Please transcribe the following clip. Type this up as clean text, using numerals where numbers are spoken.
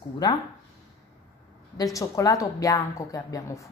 Scura, del cioccolato bianco che abbiamo